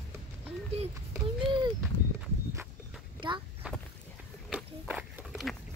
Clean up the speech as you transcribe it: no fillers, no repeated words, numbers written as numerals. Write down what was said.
Duck.